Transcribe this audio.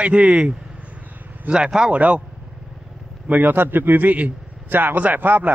Vậy thì giải pháp ở đâu? Mình nói thật cho quý vị, chả có giải pháp nào.